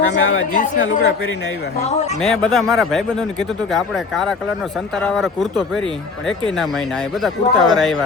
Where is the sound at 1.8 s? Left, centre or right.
Centre.